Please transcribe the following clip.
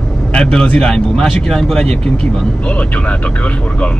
Ebből az irányból. Másik irányból egyébként ki van? Haladjon át a körforgalmon.